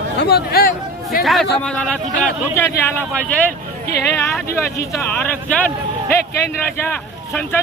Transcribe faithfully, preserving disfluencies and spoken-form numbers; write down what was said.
त्या समाजाला सुद्धा डोक्यात यायला पाहिजे की हे आदिवासीचं आरक्षण हे केंद्राच्या संसद.